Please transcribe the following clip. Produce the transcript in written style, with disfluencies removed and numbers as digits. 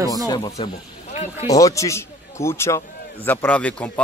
C'est bon, c'est bon. Хочешь, куча, заправи.